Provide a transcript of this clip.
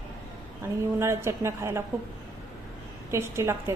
आणि उन्हाळ्यात चटण्या खायला खूप टेस्टी लागते.